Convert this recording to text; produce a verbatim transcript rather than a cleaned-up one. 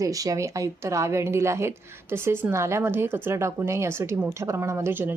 यावेळी आयुक्त राव यांनी दिले आहेत. तसेच नाल्यामध्ये कचरा टाकू नये यासाठी मोठ्या प्रमाणामध्ये जन.